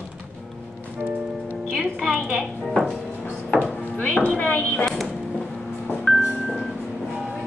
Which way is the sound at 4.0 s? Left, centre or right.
Left.